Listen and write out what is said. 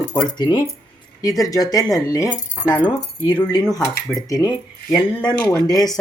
ಹುರ್ಕೊಳ್ತೀನಿ. ಇದ್ರ ಜೊತೆಯಲ್ಲೇ ನಾನು ಈರುಳ್ಳಿನೂ ಹಾಕಿಬಿಡ್ತೀನಿ. ಎಲ್ಲನೂ ಒಂದೇ.